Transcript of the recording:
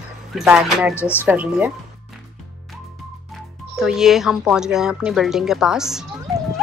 Bag में adjust कर रही है। तो ये हम पहुंच गए हैं अपनी बिल्डिंग के पास।